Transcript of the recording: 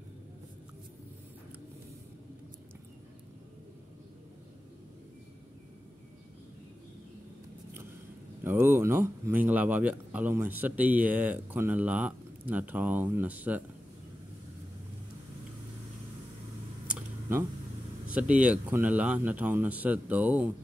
တို့နော်မင်္ဂလာပါဗျအားလုံးပဲ။11ရက်9လ2020နော်11ရက်9လ2023။